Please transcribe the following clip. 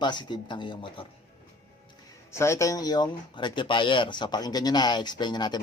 Positive ng iyong motor. So ito yung iyong rectifier. So pakinggan nyo na, explain na natin.